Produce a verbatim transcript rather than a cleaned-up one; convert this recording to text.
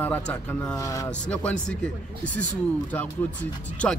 Kana zvisingakwanisike, isisu taakutoti titsvage.